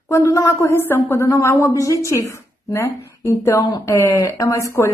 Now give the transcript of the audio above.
Quando não há correção, quando não há um objetivo, né? Então, é uma escolha.